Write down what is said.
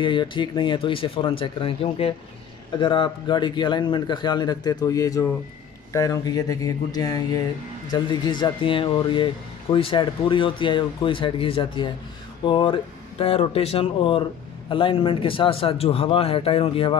ये ठीक नहीं है तो इसे फ़ौरन चेक करें, क्योंकि अगर आप गाड़ी की अलाइनमेंट का ख्याल नहीं रखते तो ये जो टायरों की ये देखिए गुड्डियाँ हैं, ये जल्दी घिस जाती हैं और ये कोई साइड पूरी होती है और कोई साइड घिस जाती है। और टायर रोटेशन और अलाइनमेंट के साथ साथ जो हवा है, टायरों की हवा।